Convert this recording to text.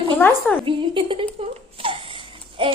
Kolay soru. Bilmiyorum.